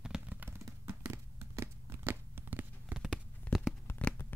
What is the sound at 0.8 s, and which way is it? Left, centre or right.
Tearing, right.